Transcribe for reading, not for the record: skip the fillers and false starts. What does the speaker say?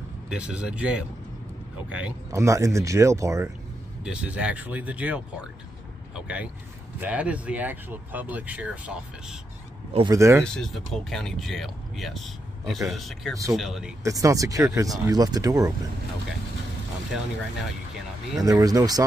This is a jail, okay? I'm not in the jail part. This is actually the jail part, okay? That is the actual public sheriff's office. Over there? This is the Cole County Jail, yes. This is a secure facility. It's not secure because you left the door open. Okay. I'm telling you right now, you cannot be in there. And there was no sign.